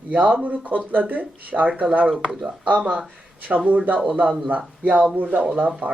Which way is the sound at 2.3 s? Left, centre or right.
Right.